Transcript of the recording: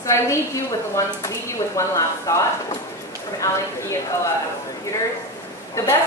So I leave you with one last thought from Alan Key of OLS Computers. The best